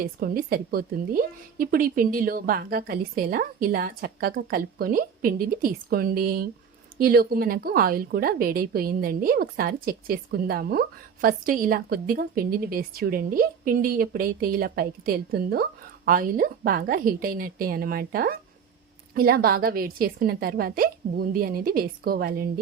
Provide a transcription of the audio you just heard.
వేసుకోండి, సరిపోతుంది. ఇప్పుడు ఈ పిండిలో బాగా కలిసేలా ఇలా చక్కగా కలుపుకొని పిండిని తీసుకోండి. ఈలోపు మనకు ఆయిల్ కూడా వేడైపోయిందండి. ఒకసారి చెక్ చేసుకుందాము. ఫస్ట్ ఇలా కొద్దిగా పిండిని వేసి చూడండి. పిండి ఎప్పుడైతే ఇలా పైకి తేలుతుందో ఆయిల్ బాగా హీట్ అయినట్టే అనమాట. ఇలా బాగా వేడి చేసుకున్న తర్వాతే బూందీ అనేది వేసుకోవాలండి.